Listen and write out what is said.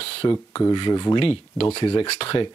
Ce que je vous lis dans ces extraits.